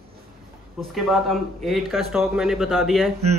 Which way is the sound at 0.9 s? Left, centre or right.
Centre.